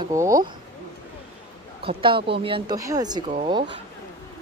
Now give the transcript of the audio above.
하고 걷다 보면 또 헤어지고.